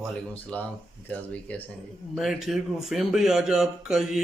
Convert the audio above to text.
वालेकुम सलाम इम्तियाज़ भाई, कैसे हैं जी? मैं ठीक हूँ। फ़हीम भाई, आज आपका ये